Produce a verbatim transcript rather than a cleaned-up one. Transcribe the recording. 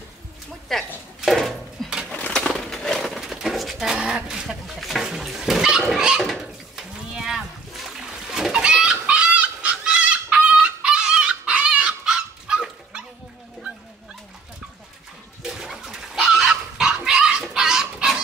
មួយទឹកទឹកទឹកទឹក ញ៉ាំ។